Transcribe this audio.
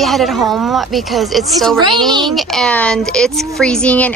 Headed home because it's still raining and it's freezing and